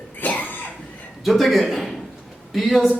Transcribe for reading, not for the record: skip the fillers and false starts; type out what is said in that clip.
ಜೊತೆಗೆ TS.